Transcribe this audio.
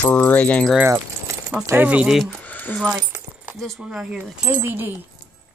Friggin' crap. My favorite KVD one is like this one right here, the KVD.